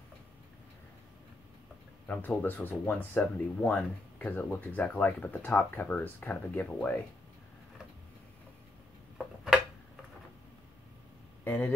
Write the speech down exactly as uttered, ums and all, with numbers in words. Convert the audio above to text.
And I'm told this was a one seventy-one because it looked exactly like it, but the top cover is kind of a giveaway. And it